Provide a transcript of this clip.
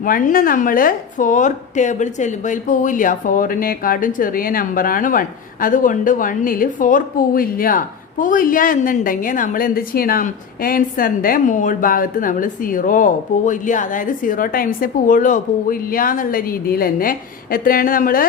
1 നമ്മൾ 4 ടേബിൾ ചെല്ലുമ്പോൾ അതിൽ പോവില്ല. 4-നേക്കാളും ചെറിയ നമ്പറാണ് 1. അതുകൊണ്ട് 1-ൽ 4 പോവില്ല. പോവില്ല എന്നുണ്ടെങ്കിൽ നമ്മൾ എന്ത് ചെയ്യണം? ആൻസറിന്റെ മോൾ ഭാഗത്ത് നമ്മൾ 0 പോവില്ല, അതായത് 0 ടൈംസേ പോവുള്ളൂ, പോവില്ല എന്നുള്ള രീതിയിൽ തന്നെ എത്രയാണ് നമ്മൾ?